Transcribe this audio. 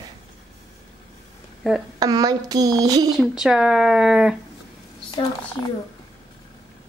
Got a monkey. Chimchar. So cute.